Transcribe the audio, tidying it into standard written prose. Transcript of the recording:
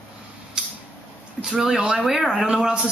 It's really all I wear. I don't know what else to